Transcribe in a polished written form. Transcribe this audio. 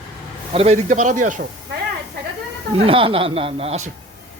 আরে ভাই, এদিক দিয়ে পাড়া দিয়ে আসো। না না না না, আসো।